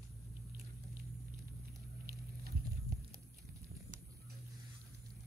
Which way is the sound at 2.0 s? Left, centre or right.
Right.